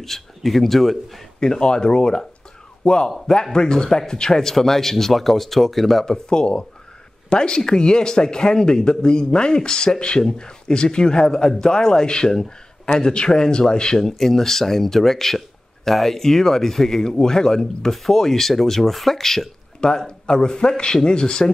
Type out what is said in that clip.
You can do it in either order. Well, that brings us back to transformations like I was talking about before. Basically, yes, they can be, but the main exception is if you have a dilation and a translation in the same direction. You might be thinking, well, hang on, before you said it was a reflection, but a reflection is essentially